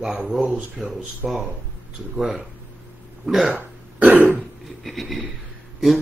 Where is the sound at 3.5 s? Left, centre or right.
Right.